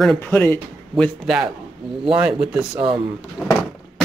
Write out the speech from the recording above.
We're going to put it with that line, with this.